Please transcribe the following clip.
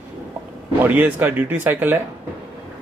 और ये इसका ड्यूटी साइकिल है।